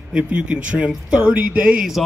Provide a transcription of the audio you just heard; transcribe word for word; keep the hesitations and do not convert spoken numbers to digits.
If you can trim thirty days